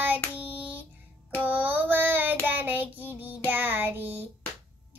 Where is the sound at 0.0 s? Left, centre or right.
Right.